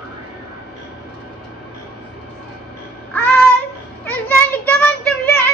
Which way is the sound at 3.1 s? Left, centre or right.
Centre.